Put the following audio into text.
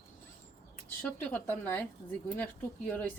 সবটি করতাম নাই, যেগুন একটু কিয় রইছে।